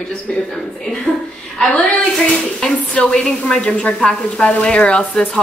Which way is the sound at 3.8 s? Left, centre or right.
Left.